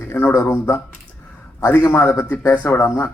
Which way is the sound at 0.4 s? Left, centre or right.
Left.